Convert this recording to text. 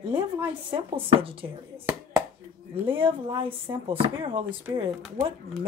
Live life simple, Sagittarius. Live life simple. Spirit, Holy Spirit, what